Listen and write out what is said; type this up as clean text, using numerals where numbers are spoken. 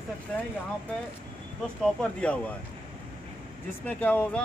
सकते हैं यहाँ पे तो स्टॉपर दिया हुआ है, जिसमें क्या होगा।